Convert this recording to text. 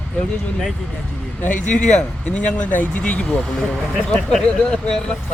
എവിടെയാ ജോലി? നൈജീരിയ. ഇനി ഞങ്ങൾ നൈജീരിയക്ക് പോവാം പുള്ളിയുടെ കൂടെ. ഇത് വേറെ.